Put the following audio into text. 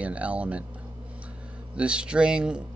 An element. The string